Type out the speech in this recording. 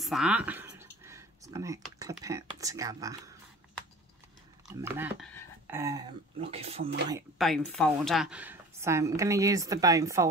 That. Just going to clip it together a minute. Looking for my bone folder. So I'm going to use the bone folder.